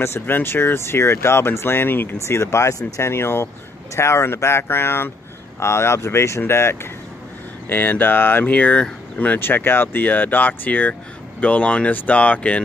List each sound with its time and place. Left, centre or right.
0.0 s speech: left
2.2 s speech: left
7.6 s speech: left
9.4 s speech: left